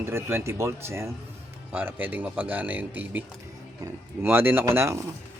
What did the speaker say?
120 volts, ayan, para pwedeng mapagana yung TV. Ayan. Gumawa din ako ng